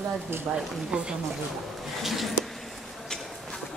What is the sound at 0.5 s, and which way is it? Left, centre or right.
Speech, centre.